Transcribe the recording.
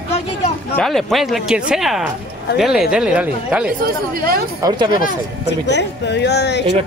Dale, pues, quien sea. Dale, dale, dale, dale. Ahorita vemos ahí, permíteme. Pero yo.